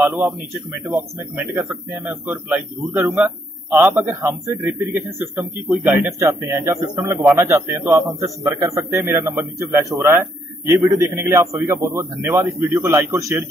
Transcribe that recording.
हो, आप नीचे कमेंट बॉक्स में कमेंट कर सकते हैं, मैं उसको रिप्लाई जरूर करूंगा। आप अगर हमसे drip irrigation system की कोई गाइडेंस चाहते हैं या सिस्टम लगवाना चाहते हैं तो आप हमसे संपर्क कर सकते हैं। मेरा नंबर नीचे फ्लैश हो रहा है। ये वीडियो देखने के लिए आप सभी का बहुत बहुत धन्यवाद। इस वीडियो को लाइक और शेयर।